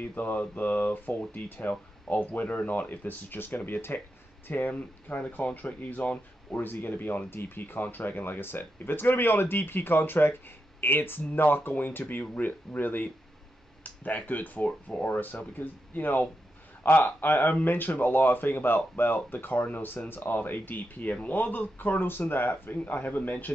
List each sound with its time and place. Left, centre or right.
0.0 s speech: left